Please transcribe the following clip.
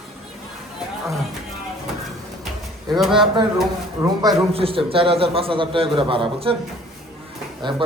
এভাবে আপনার room by room system 4000 5000 টাকা করে ভাড়া, বুঝছেন? একবার।